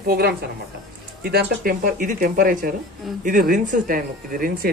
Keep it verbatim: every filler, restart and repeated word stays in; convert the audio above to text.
Programmes అనమాట. ఇదంతా temper ఇది టెంపరేచర్, ఇది రిన్స్ టైం, ఇది రిన్స్.